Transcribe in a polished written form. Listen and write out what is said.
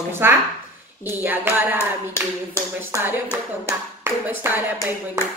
Vamos lá? E agora, amiguinhos, uma história eu vou contar. Uma história bem bonita.